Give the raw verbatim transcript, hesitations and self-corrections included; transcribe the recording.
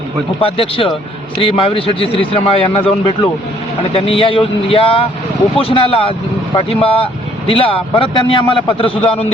उपाध्यक्ष श्री महावीर शेठजी श्री श्रीमाळ यांना जाऊन भेटलो आणि त्यांनी या योज या उपोषणाला पाठिंबा दिला. परत त्यांनी आम्हाला पत्रसुद्धा आणून.